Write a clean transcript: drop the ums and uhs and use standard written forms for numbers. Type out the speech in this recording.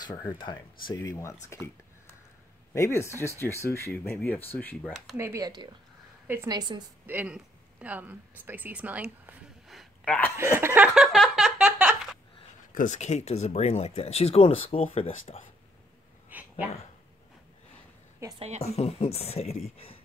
For her time. Sadie wants Kate. Maybe it's just your sushi. Maybe you have sushi breath. Maybe I do. It's nice and spicy smelling. Because Kate does a brain like that. She's going to school for this stuff. Yeah. Yes, I am. Sadie.